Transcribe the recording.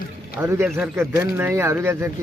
आरोग्यासारखं धन नाही, आरोग्यासारखी.